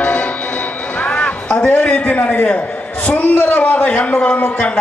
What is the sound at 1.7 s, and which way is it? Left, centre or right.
A man's voice, left.